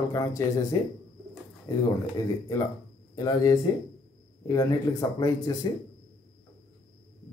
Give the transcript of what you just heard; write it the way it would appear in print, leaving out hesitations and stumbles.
Connect చేసేసి ఇదిగోండి, ఇది ఇలా ఇలా చేసి ఇవన్నిటికి సప్లై ఇచ్చేసి.